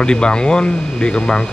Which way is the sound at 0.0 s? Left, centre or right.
Left.